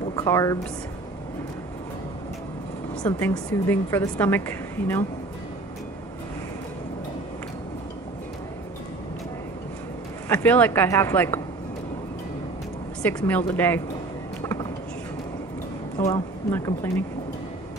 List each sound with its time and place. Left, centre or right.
0.1 s a woman's voice: centre
3.0 s a woman's voice: centre
10.2 s a woman's voice: centre
13.0 s a woman's voice: centre
14.4 s a sound: centre
16.0 s speech: centre